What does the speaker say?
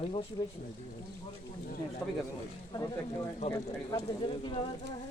মহিষই বেশি? হ্যাঁ, সবই গাভী মহিষ। খাদ্য হিসেবে কি ব্যবহার করা হয়?